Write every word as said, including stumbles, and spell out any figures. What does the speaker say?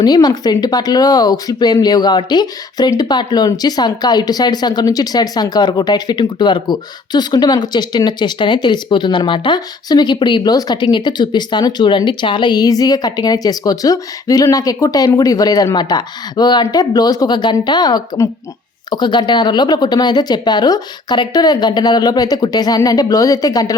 మనకు ఫ్రంట్ పార్ట్లో ఉక్సులు ఏం లేవు కాబట్టి ఫ్రంట్ పార్ట్లో నుంచి సంక ఇటు సైడ్ సంక నుంచి ఇటు సైడ్ సంక వరకు టైట్ ఫిట్టింగ్ కుట్టు వరకు చూసుకుంటే మనకు చెస్ట్ ఇన్న చెస్ట్ అనేది తెలిసిపోతుంది అనమాట. సో మీకు ఇప్పుడు ఈ బ్లౌజ్ కటింగ్ అయితే చూపిస్తాను చూడండి. చాలా ఈజీగా కటింగ్ అనేది చేసుకోవచ్చు. వీళ్ళు నాకు ఎక్కువ టైం కూడా ఇవ్వలేదన్నమాట. అంటే బ్లౌజ్కి ఒక గంట ఒక గంటన్నర లోపల కుట్టమని అయితే చెప్పారు. కరెక్ట్ నేను గంటన్నర లోపల అయితే కుట్టేసాను. అంటే బ్లౌజ్ అయితే గంట.